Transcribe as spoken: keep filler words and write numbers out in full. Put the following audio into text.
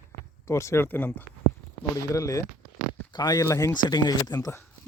ತೋರಿಸಿ ಹೇಳ್ತೀನಂತ. ನೋಡಿ, ಇದರಲ್ಲಿ ಕಾಯೆಲ್ಲ ಹೆಂಗೆ ಸೆಟ್ಟಿಂಗ್ ಆಗೈತೆ ಅಂತ.